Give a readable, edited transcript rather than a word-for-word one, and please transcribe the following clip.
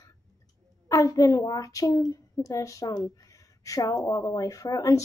I've been watching this show all the way through, and